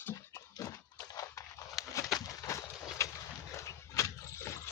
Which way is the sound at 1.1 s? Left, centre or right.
Left.